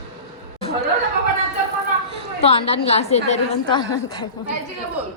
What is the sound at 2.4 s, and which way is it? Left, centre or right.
A woman's voice, centre.